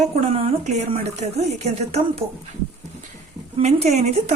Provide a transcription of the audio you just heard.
ಕೂಡ ನಾನು ಕ್ಲಿಯರ್ ಮಾಡುತ್ತೆ ಅದು, ಏಕೆಂದರೆ ತಂಪು ಮೆಂತ್ಯ ಏನಿದೆ.